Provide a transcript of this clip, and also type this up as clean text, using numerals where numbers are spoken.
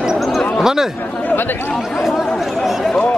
Afande.